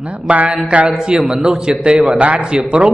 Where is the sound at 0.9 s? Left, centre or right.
Centre.